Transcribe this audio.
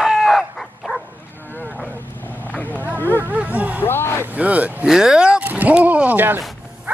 Good. Yep. Got it.